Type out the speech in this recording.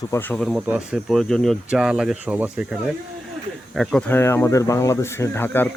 Super শপের মতো আছে, প্রয়োজনীয় যা লাগে সব আছে এখানে। এক কথায় আমাদের বাংলাদেশে ঢাকার।